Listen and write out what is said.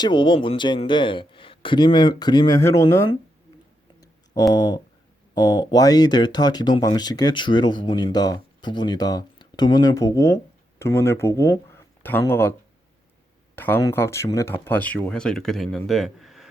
15번 문제인데 그림의 회로는 Y 델타 기동 방식의 주회로 부분이다. 도면을 보고 다음 각 질문에 답하시오 해서 이렇게 돼 있는데.